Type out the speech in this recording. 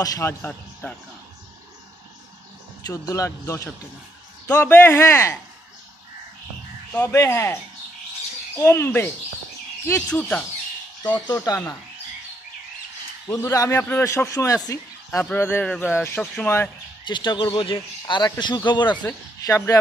10,000 টাকা, 14,10,000 টাকা। তবে হ্যাঁ কমবে কিছুটা, ততটা না। বন্ধুরা, আমি আপনাদের সবসময় আছি, আপনাদের সবসময় চেষ্টা করব যে আর একটা সুখবর আছে সামনে।